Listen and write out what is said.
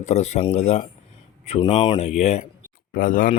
ಸಂಘದ ಚುನಾವಣೆಗೆ ಪ್ರಧಾನ.